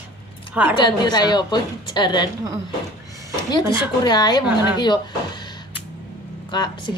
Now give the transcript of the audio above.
Hak Ganti rai apa jaran. Ya disyukuri ae wong ngene iki yo. Kak sing.